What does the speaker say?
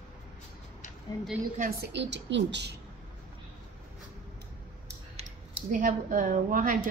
And you can see 8 inch. They have 100.